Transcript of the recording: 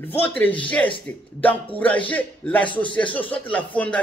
Votre geste d'encourager l'association, soit la fondation.